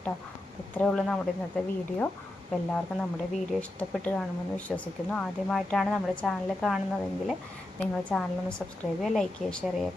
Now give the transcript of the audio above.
കേട്ടോ. ഇത്രയേ ഉള്ളൂ നമ്മുടെ ഇന്നത്തെ വീഡിയോ. അപ്പോൾ എല്ലാവർക്കും നമ്മുടെ വീഡിയോ ഇഷ്ടപ്പെട്ട് കാണുമെന്ന് വിശ്വസിക്കുന്നു. ആദ്യമായിട്ടാണ് നമ്മുടെ ചാനൽ കാണുന്നതെങ്കിൽ നിങ്ങൾ ചാനലൊന്ന് സബ്സ്ക്രൈബ് ചെയ്യുക, ലൈക്ക് ചെയ്യുക, ഷെയർ ചെയ്യുക.